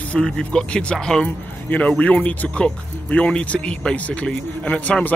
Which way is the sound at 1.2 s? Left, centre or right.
Centre.